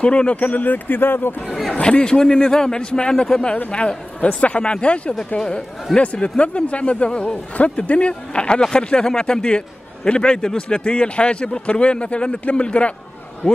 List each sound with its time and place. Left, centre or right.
0.0 s speech: left
1.8 s a man's voice: centre